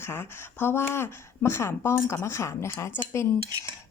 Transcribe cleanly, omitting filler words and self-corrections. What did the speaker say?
คะ เพราะว่ามะขามป้อมกับมะขามนะคะ จะเป็น